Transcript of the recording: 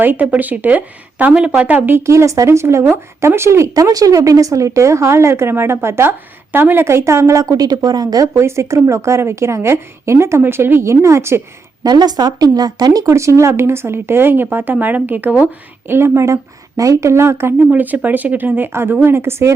வயிற்று பிடிச்சிட்டு தமிழை பார்த்தா அப்படியே கீழே சரிஞ்சு விழவும், தமிழ்ச்செல்வி தமிழ்ச்செல்வி அப்படின்னு சொல்லிட்டு ஹாலில் இருக்கிற மேடம் பார்த்தா தமிழை கைத்தாங்களா கூட்டிட்டு போறாங்க. போய் சிக் ரூம்ல உட்கார வைக்கிறாங்க. என்ன தமிழ்ச்செல்வி, என்ன ஆச்சு, நல்லா சாப்பிட்டீங்களா, தண்ணி குடிச்சிங்களா அப்படின்னு சொல்லிட்டு இங்கே பார்த்தா மேடம் கேட்கவும், இல்லை மேடம் நைட்டெல்லாம் கண்ணு முழிச்சு படிச்சுக்கிட்டு இருந்தேன், அதுவும் எனக்கு சேர.